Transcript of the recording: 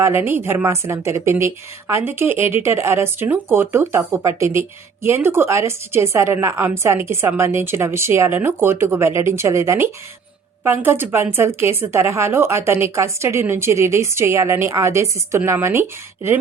ధర్మాసనం తెలిపింది. అందుకే ఎడిటర్ అరెస్టును కోర్టు తప్పుపట్టింది. ఎందుకు అరెస్టు చేశారన్న అంశానికి సంబంధించిన విషయాలను కోర్టుకు వెల్లడించలేదని, పంకజ్ బన్సల్ కేసు తరహాలో అతన్ని కస్టడీ నుంచి రిలీజ్ చేయాలని ఆదేశిస్తున్నామని.